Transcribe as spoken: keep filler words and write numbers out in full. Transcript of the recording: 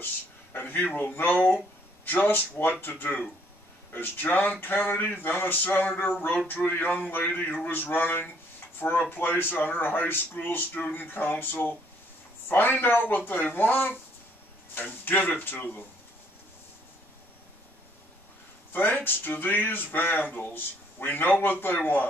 And he will know just what to do. As John Kennedy, then a senator, wrote to a young lady who was running for a place on her high school student council, find out what they want and give it to them. Thanks to these vandals, we know what they want.